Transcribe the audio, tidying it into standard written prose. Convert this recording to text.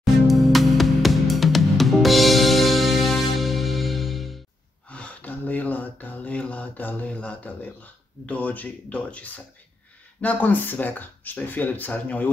Dalila, Dalila, Dalila, Dalila. Dođi, dođi sebi. Nakon svega što je Filip car njoj